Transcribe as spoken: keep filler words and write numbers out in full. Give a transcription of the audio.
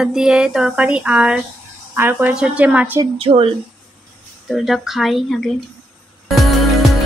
দিয়ে তরকারি, আর আর করেছে হচ্ছে মাছের ঝোল। তো এটা খাই আগে।